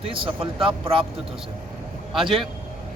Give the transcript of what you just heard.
સફળતા પ્રાપ્ત થશે. આજે.